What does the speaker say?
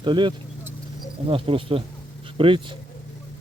Пістолет. У нас просто шприц.